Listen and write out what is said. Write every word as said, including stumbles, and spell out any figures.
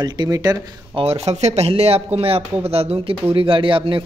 Multimeter. और सबसे पहले आपको मैं आपको बता दूं कि पूरी गाड़ी आपने।